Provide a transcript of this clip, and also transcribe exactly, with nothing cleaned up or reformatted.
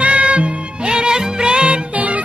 Eres pretenciosa.